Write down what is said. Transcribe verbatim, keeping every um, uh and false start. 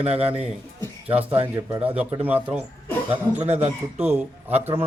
కానీ చేస్తా అని చెప్పాడు. అది ఒక్కటి మాత్రం. దాని అట్లనే దాని చుట్టూ ఆక్రమణ.